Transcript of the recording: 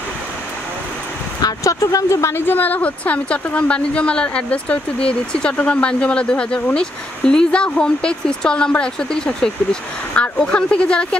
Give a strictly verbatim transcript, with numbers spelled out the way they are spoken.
আর চট্টগ্রাম যে বাণিজ্য মেলা হচ্ছে, আমি চট্টগ্রাম বাণিজ্য মেলার অ্যাড্রেসটাও একটু দিয়ে দিচ্ছি। চট্টগ্রাম বাণিজ্য মেলা দু হাজার উনিশ, লিজা Hometex, stall number একশো তিরিশ, একশো একত্রিশ। আর ওখান থেকে যারা।